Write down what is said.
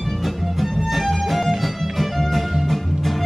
(no speech)